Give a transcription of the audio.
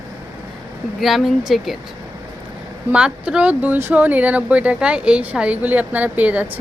গ্রামীণ চেকের। মাত্র 299 টাকায় এই শাড়িগুলি আপনারা পেয়ে যাচ্ছেন।